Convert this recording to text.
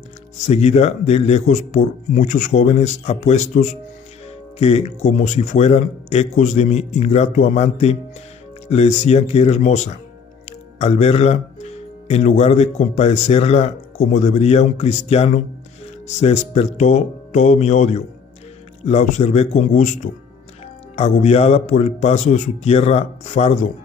seguida de lejos por muchos jóvenes apuestos que, como si fueran ecos de mi ingrato amante, le decían que era hermosa. Al verla, en lugar de compadecerla como debería un cristiano, se despertó todo mi odio. La observé con gusto, agobiada por el paso de su tierra fardo.